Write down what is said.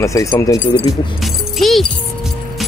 To say something to the people? Peace.